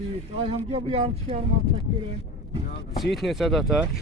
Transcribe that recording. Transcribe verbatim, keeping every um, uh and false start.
Ayhan gəl bu yarım yarım çək görək. Çiğit neçədir ata?